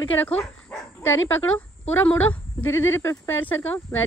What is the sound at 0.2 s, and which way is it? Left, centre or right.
Dog, centre.